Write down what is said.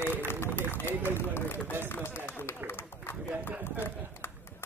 And in case anybody's wondering, the best mustache in the crew. Okay?